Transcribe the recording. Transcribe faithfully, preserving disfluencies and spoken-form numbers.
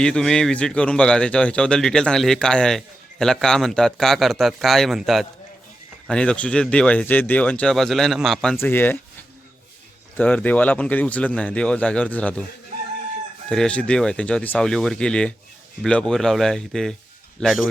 ही तुम्ही व्हिजिट करून बघा. त्याच्या ह्याच्याबद्दल डिटेल सांगले, हे काय आहे, ह्याला का म्हणतात, का करतात, काय म्हणतात. आणि दक्षूचे देव आहे, ह्याचे देवांच्या बाजूला आहे ना मापांचं हे आहे. तर देवाला आपण कधी उचलत नाही, देवा जागेवरतीच राहतो. तर हे अशी देव आहे, त्यांच्यावरती सावली वगैरे केली आहे, बल्ब वगैरे लावला आहे, इथे लाईट वगैरे.